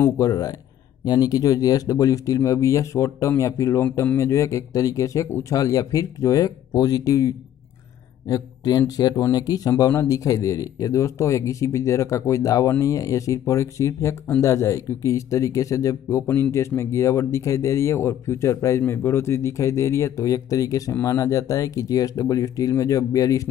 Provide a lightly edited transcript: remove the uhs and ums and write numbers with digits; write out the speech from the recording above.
Move कर रहा है। यानी कि जो JSW steel में अभी यह शॉर्ट टर्म या फिर लॉन्ग टर्म में जो है एक तरीके से एक उछाल या फिर जो है पॉजिटिव एक ट्रेंड सेट होने की संभावना दिखाई दे रही है। ये दोस्तों ये किसी भी तरह का कोई दावा नहीं है, ये सिर्फ और सिर्फ एक अंदाजा है, क्योंकि इस तरीके से जब ओपन इंटरेस्ट में गिरावट दिखाई दे रही है और फ्यूचर प्राइस में बढ़ोतरी दिखाई दे रही है तो एक तरीके से माना जाता है कि JSW steel में जो बेरिश।